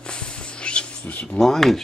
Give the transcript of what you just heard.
lines.